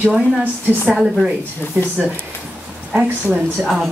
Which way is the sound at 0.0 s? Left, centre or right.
Right.